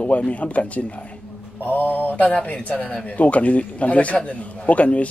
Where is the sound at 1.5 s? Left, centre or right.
Left.